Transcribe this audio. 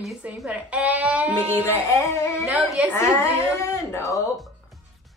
You saying better. Me either. No, yes you do. Nope.